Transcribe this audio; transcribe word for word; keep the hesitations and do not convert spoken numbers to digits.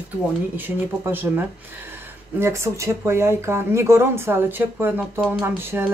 W dłoni i się nie poparzymy. Jak są ciepłe jajka, nie gorące, ale ciepłe, no to nam się